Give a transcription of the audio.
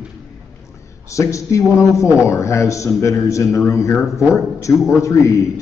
6104 has some bidders in the room here for it, 2 or 3.